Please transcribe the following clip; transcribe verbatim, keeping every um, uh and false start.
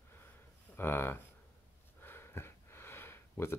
Uh, with the